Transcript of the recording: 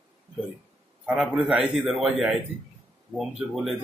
Sorry, थाना police आई थी, दरोगा जी आए थे, वो हमसे बोले थे।